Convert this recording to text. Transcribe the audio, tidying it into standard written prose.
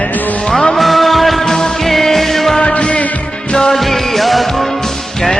আমার বুকের মাঝে জ্বলে আগুন?